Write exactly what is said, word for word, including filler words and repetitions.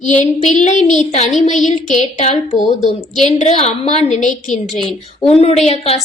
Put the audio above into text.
என் பிள்ளை நீ தனிமையில் கேட்டால் போதும் என்று அம்மா நினைக்கின்றேன். உன்னுடைய.